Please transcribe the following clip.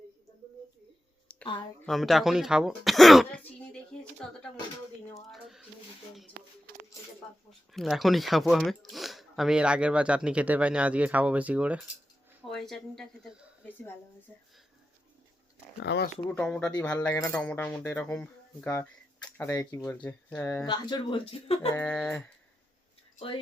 আর আমি তো এখনই খাবো। যতটা চিনি দেখিয়েছি ততটা মোটেও দিইনি, ও আরো চিনি দিতে হচ্ছে। এই যে পাঁপড়। এখনই খাবো আমি। আমি এর আগের বার চাটনি খেতে পাইনি, আজকে খাবো বেশি করে। ও এই চাটনিটা খেতে বেশি ভালোবাসে। আমার শুধু টমেটোটাই ভালো লাগে না, টমেটোর মধ্যে এরকম আরে কি বলছে, গাজর বলছি। ওই।